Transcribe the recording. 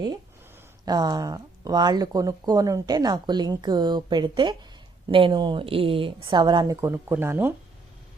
వాళ్ళు కొనుక్కోనుంటే నాకు లింక్ పెడితే నేను ఈ సవరాన్ని కొనుక్కున్నాను.